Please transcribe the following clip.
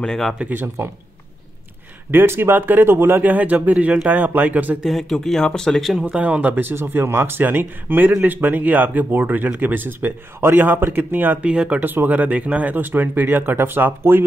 मिलेगा application form. Dates की बात करें तो बोला गया है जब भी रिजल्ट आए अप्लाई कर सकते हैं, क्योंकि यहाँ पर सिलेक्शन होता है on the basis of your marks, यानी मेरिट लिस्ट बनेगी आपके बोर्ड रिजल्ट के बेसिस पे। और यहाँ पर कितनी आती है कटऑफ्स वगैरह देखना है तो स्टूडेंटपीडिया कटऑफ्स आप कोई भी